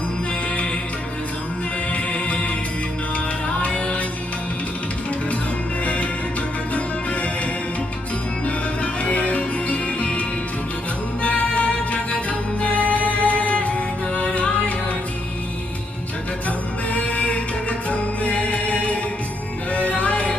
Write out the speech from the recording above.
Jagadambe Narayani. Jagadambe Jagadambe Narayani. Jagadambe Jagadambe Narayani. Jagadambe Jagadambe Narayani.